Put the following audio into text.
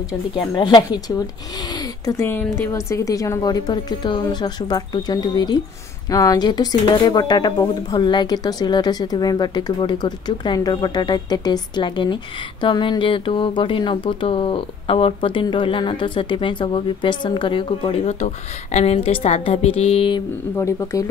ହେଉଛନ୍ତି କ୍ୟାମେରା ଲାଗିଛି ବୋଲି। ତ ଏମିତି ବସିକି ଦୁଇ ଜଣ ବଢ଼ି ପାରୁଛୁ। ତ ଶାଶୁ ବାଟୁଛନ୍ତି ବିରି। ଯେହେତୁ ଶିଳରେ ବଟାଟା ବହୁତ ଭଲ ଲାଗେ, ତ ଶିଳରେ ସେଥିପାଇଁ ବାଟିକି ବଡ଼ି କରୁଛୁ। ଗ୍ରାଇଣ୍ଡର ବଟାଟା ଏତେ ଟେଷ୍ଟ ଲାଗେନି। ତ ଆମେ ଯେହେତୁ ବଢ଼ି ନେବୁ, ତ ଆଉ ଅଳ୍ପ ଦିନ ରହିଲା ନା, ତ ସେଥିପାଇଁ ସବୁ ପ୍ରିପାରେସନ୍ କରିବାକୁ ପଡ଼ିବ। ତ ଆମେ ଏମିତି ସାଧା ବିରି ବଡ଼ି ପକେଇଲୁ।